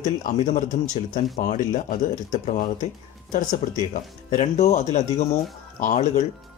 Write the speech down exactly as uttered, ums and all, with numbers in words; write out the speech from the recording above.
അമിതമർദ്ദം ചെലുത്താൻ പാടില്ല, അത് രക്തപ്രവാഹത്തെ തടസ്സപ്പെടുത്തിയേക്കാം. രണ്ടോ അതിലധികമോ ആളുകൾ.